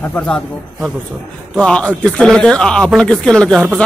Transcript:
हरप्रसाद को। हरप्रसाद। तो किसके लड़के आपने किसके लड़के? हरप्रसाद।